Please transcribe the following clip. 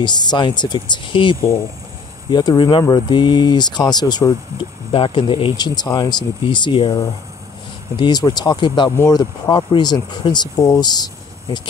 Scientific table. You have to remember these concepts were back in the ancient times in the BC era. And these were talking about more of the properties and principles and